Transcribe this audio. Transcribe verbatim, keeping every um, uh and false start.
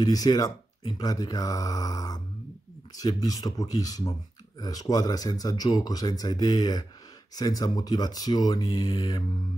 Ieri sera in pratica si è visto pochissimo, eh, squadra senza gioco, senza idee, senza motivazioni.